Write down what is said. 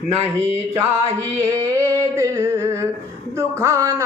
नहीं चाहिए दिल दुखाना।